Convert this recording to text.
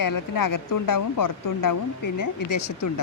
കേരളത്തിനകത്തുണ്ടാവും, പുറത്തുണ്ടാവും, പിന്നെ വിദേശത്തുണ്ടാവും.